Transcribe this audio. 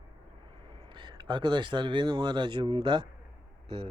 Arkadaşlar, benim aracımda